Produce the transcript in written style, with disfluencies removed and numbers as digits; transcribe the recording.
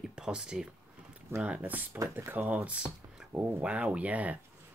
Be positive. Right, let's split the cards. Oh, wow, yeah.